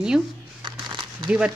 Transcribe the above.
Viewat.